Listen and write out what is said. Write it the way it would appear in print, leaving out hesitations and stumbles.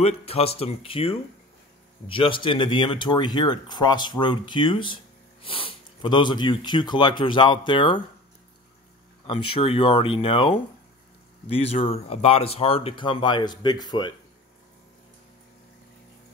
Custom cue, just into the inventory here at Crossroad Cues. For those of you cue collectors out there, I'm sure you already know, these are about as hard to come by as Bigfoot.